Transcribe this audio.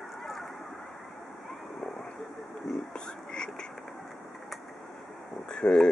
Oops, shit. Okay.